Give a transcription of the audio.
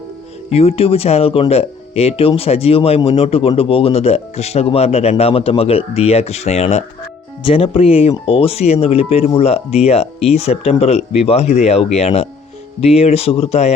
YouTube channel കൊണ്ട് ഏറ്റവും സജീവമായി മുന്നോട്ട് കൊണ്ടുപോകുന്നത് കൃഷ്ണകുമാറിന്റെ രണ്ടാമത്തെ മകൾ ദിയ കൃഷ്ണയാണ്. ജനപ്രിയയും ഓസി എന്ന് വിളിപ്പേരുമുള്ള ദിയ ഈ സെപ്റ്റംബറിൽ വിവാഹിതയാവുകയാണ്. ദിയയുടെ സുഹൃത്തായ